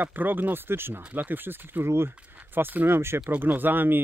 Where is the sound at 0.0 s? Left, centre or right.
Right.